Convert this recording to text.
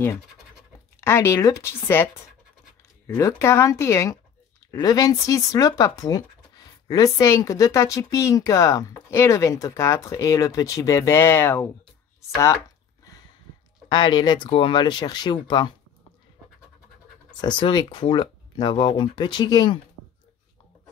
Allez, le petit 7, le 41, le 26, le papou, le 5 de Tachi Pink et le 24 et le petit bébé. Ça. Allez, let's go, on va le chercher ou pas? Ça serait cool d'avoir un petit gain.